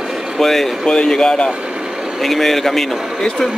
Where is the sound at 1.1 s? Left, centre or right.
Centre.